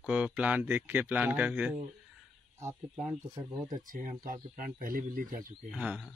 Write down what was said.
को प्लांट देख के प्लांट का तो आपके प्लांट तो सर बहुत अच्छे हैं, हम तो आपके प्लांट पहले भी ले जा चुके हैं। हाँ।